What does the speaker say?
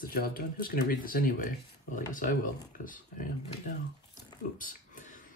The job done. Who's going to read this anyway? Well, I guess I will, because I am right now. Oops.